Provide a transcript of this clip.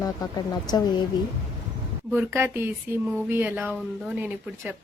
నాకు అక్కడ నచ్చవు ఏవి. బుర్కా తీసి మూవీ ఎలా ఉందో నేను ఇప్పుడు చెప్తాను.